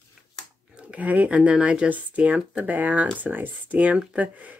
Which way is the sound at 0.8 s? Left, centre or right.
Right.